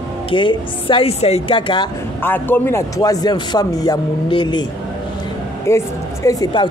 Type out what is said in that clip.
Ke Saisai kaka akomi na troisième femme ya mundele. Et c'est pas.